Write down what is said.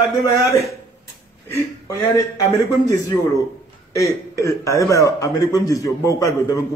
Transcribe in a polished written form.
Adebayo ɖe. Onya ɖe ame ɖe kpe mi dzesi o lo. Ee, Adebayo, ame ɖe kpe mi dzesi o. Bɔ kɔ agbetɔ be ŋku.